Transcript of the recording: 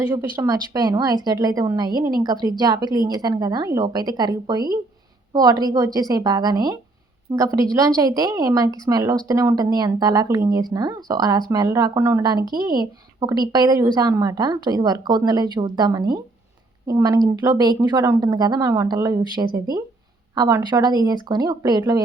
చూపించడం మర్చిపోయాను. ఐస్ గడ్డలు అయితే ఉన్నాయి. నేను ఇంకా ఫ్రిడ్జ్ ఆపి క్లీన్ చేశాను కదా, ఈ లోపు అయితే కరిగిపోయి వాటరీగా వచ్చేసాయి బాగానే. ఇంకా ఫ్రిడ్జ్లోంచి అయితే మనకి స్మెల్ వస్తూనే ఉంటుంది ఎంత అలా క్లీన్ చేసినా. సో అలా స్మెల్ రాకుండా ఉండడానికి ఒక టిప్ అయితే చూసాను అనమాట. సో ఇది వర్క్ అవుతుందో లేదో చూద్దామని. ఇంక మనకి ఇంట్లో బేకింగ్ సోడా ఉంటుంది కదా, మనం వంటల్లో యూజ్ చేసేది, ఆ వంట సోడా తీసేసుకొని ఒక ప్లేట్లో.